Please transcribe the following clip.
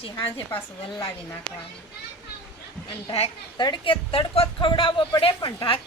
પછી સાંજે પાછું હલાવી નાખવાનું અને ઢાક તડકે તડકો જ ખવડાવવો પડે, પણ ઢાંક.